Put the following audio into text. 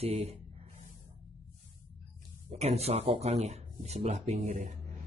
Si cancel kokang ya di sebelah pinggir ya.